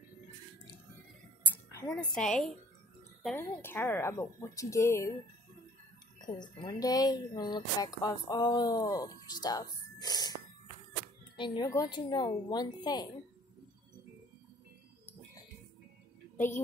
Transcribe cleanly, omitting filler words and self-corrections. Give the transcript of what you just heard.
I want to say that I don't care about what you do, because one day you're going to look back on all your stuff, and you're going to know one thing, that you